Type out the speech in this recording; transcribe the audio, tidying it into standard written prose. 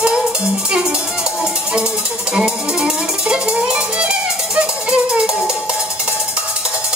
(no speech)